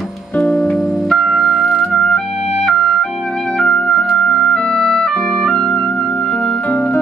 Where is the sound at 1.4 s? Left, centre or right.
Left.